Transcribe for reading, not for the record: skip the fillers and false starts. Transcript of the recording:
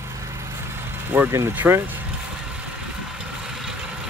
Working the trench.